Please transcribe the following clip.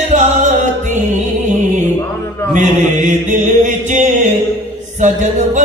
राती मेरे दिल विच सजन।